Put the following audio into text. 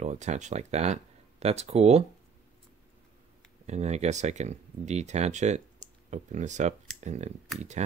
It'll attach like that. That's cool. And I guess I can detach it, open this up, and then detach.